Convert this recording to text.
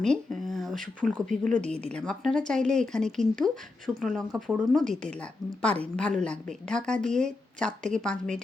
আমি ফুলকপিগুলো দিয়ে দিলাম। আপনারা চাইলে এখানে কিন্তু শুকনো লঙ্কা ফোড়নও দিতে পারেন, ভালো লাগবে। ঢাকা দিয়ে 4 থেকে 5 মিনিট।